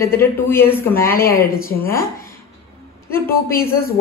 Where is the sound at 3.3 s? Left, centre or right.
Left.